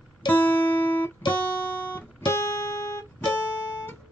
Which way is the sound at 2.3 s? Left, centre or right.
Left.